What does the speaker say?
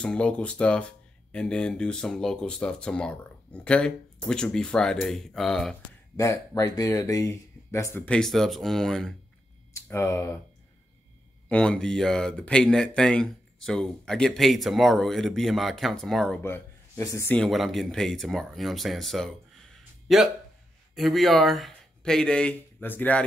Some local stuff and then do some local stuff tomorrow, okay? Which will be Friday. That right there, that's the pay stubs on the PayNet thing. So I get paid tomorrow. It'll be in my account tomorrow, but this is seeing what I'm getting paid tomorrow. You know what I'm saying? So, yep, here we are, payday. Let's get out of